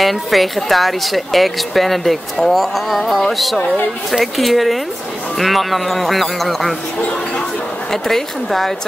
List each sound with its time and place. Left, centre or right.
0.0 s speech: centre
7.0 s speech: left
7.9 s speech: centre